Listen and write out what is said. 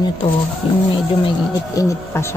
Nyo to, yung medyo may init-init pa siya.